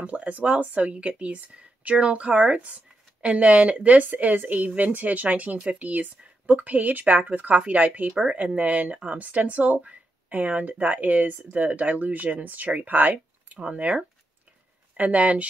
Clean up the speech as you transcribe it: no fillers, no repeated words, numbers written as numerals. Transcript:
Template as well. So you get these journal cards. And then this is a vintage 1950s book page backed with coffee dye paper and then stencil. And that is the Dylusions Cherry Pie on there. And then